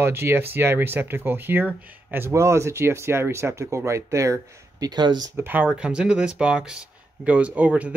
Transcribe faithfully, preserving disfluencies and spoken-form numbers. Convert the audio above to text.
A G F C I receptacle here, as well as a G F C I receptacle right there, because the power comes into this box, goes over to